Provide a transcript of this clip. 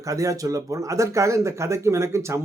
கதையாக சொல்ல போகிறேன். அதற்காக இந்த கதைக்கும் எனக்கும்.